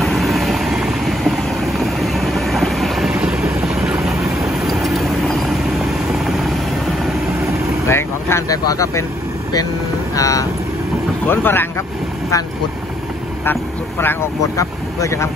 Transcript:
แปลงของท่านแต่ก่อนก็เป็น สวนฝรั่งครับท่านขุด ตัดฝรั่งออกหมดครับเพื่อจะทำ